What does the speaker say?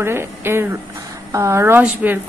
করে এর রস বের।